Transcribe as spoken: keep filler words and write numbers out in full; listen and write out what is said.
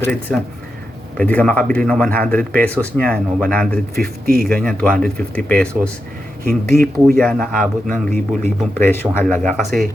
Lang. Pwede ka makabili ng one hundred pesos niyan, o one hundred fifty, ganyan, two hundred fifty pesos. Hindi po yan naabot ng libo-libong presyong halaga kasi.